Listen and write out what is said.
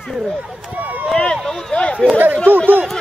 Tú.